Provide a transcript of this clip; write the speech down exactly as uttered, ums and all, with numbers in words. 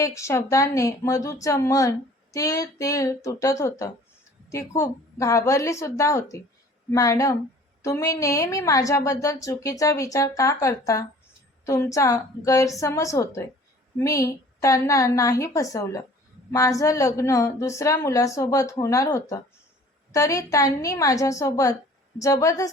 एक शब्दाने मधूचं मन तीळ तीळ तुटत होतं. ती खूप घाबरलीसुद्धा होती. मॅडम, तुम्ही नेहमी माझ्याबद्दल चुकीचा विचार का करता? तुमचा गैरसमज होतोय. मी त्यांना नाही फसवलं. माझं लग्न दुसऱ्या मुलासोबत होणार होतं, तरी त्यांनी माझ्यासोबत जबरदस्ती.